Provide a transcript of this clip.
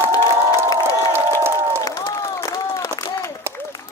Молодець!